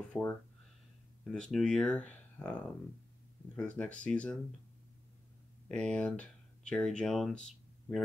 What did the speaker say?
For in this new year, for this next season. And Jerry Jones, we